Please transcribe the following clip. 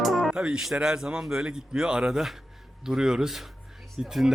Tabii işler her zaman böyle gitmiyor. Arada duruyoruz. Vitrin.